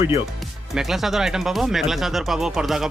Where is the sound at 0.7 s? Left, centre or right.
Centre.